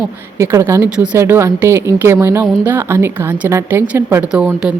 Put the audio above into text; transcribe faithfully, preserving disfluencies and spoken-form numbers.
ఇక్కడ కానీ చూశాడు అంటే ఇంకేమైనా ఉందా అని కాంచన టెన్షన్ పడుతూ ఉంటుంది.